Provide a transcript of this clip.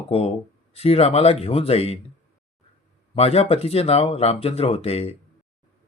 नको, श्रीरामाला घेऊन जाईन. माझ्या पतीचे नाव रामचंद्र होते.